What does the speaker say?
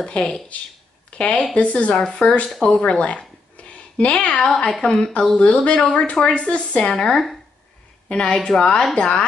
Page. Okay, this is our first overlap. Now I come a little bit over towards the center and I draw a dot.